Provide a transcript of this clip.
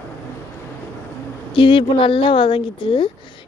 இது இப்போ நல்லா வதங்கிட்டு.